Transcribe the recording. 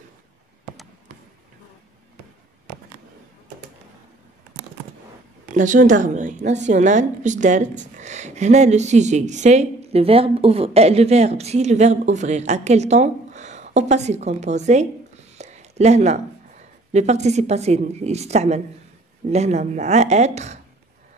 La gendarmerie nationale واش دارت؟ هنا le sujet c'est le verbe, c'est le verbe ouvrir. À quel temps? Au passé composé. لهنا le participe passé يستعمل لهنا مع être.